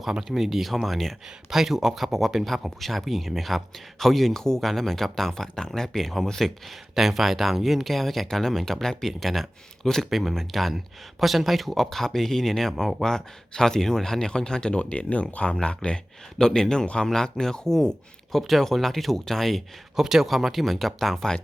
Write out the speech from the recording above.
ความรักที่มันดีๆเข้ามาเนี่ยไพ่ Two of Cups บอกว่าเป็นภาพของผู้ชายผู้หญิงเห็นไหมครับเขายืนคู่กันแล้วเหมือนกับต่างฝ่ายต่างแลกเปลี่ยนความรู้สึก ต่างฝ่ายต่างยื่นแก้วให้แก่กันแล้วเหมือนกับแลกเปลี่ยนกันอะรู้สึกเป็นเหมือนกัน เพราะฉะนั้นไพ่ Two of Cups ในที่นี้เนี่ยบอกว่าชาวราศีธนูท่านเนี่ยค่อนข้างจะโดดเด่นเรื่องความรักเลย โดดเด่นเรื่องของความรักเนื้อคู่ พบเจอคนรักที่ถูกใจ พบเจอความรักที่เหมือนกับต่างฝ่าย